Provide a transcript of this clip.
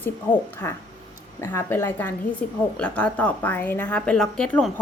16 ค่ะ นะคะ เป็นรายการที่ 16 แล้วก็ต่อไปนะคะ เป็นล็อกเก็ตหลวงพ่อ